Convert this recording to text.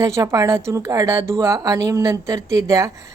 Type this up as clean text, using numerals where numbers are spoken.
त्याच्या पानातून काढा, धुवा आणि नंतर ते द्या.